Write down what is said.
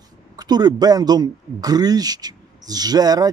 które będą gryźć, zżerać.